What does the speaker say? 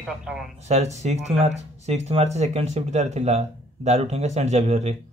Sir, 6th March second shift ତାର ଥିଲା ଦାରୁଠେଙ୍ଗା Saint ଜାଭିୟରରେ।